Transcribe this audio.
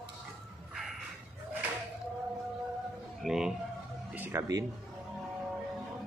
Ini isi kabin.